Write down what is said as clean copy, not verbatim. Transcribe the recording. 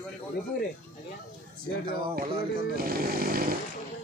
ଦୀପୁରେ।